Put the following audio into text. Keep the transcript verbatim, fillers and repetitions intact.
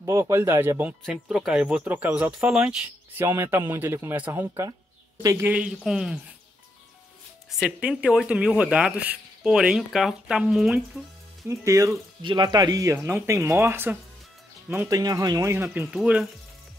Boa qualidade, é bom sempre trocar. Eu vou trocar os alto-falantes. Se aumentar muito ele começa a roncar. Peguei ele com setenta e oito mil rodados, porém o carro tá muito inteiro de lataria. Não tem morsa, não tem arranhões na pintura.